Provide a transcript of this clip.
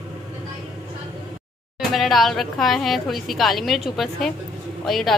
मैंने डाल रखा है थोड़ी सी काली मिर्च ऊपर से, और ये डाल।